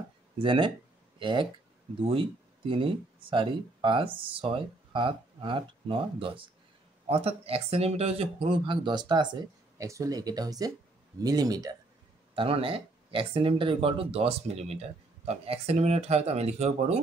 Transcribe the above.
যেনে 1, 2, 3, 4, 5, 6, 7, 8, 9, 10। অৰ্থাৎ 1 চেণ্টিমিটাৰৰ যি সৰু ভাগ 10টা আছে, একচুৱেলি এইকেইটা হৈছে মিলিমিটাৰ। তাৰমানে 1 centimetre equal to 10 millimetre. তো আমি 1 চেণ্টিমিটাৰ ঠাইত আমি লিখিব পাৰোঁ।